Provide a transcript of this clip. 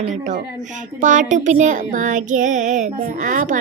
കേട്ടോ പാട്ട്. പിന്നെ ഭാഗ്യ ആ.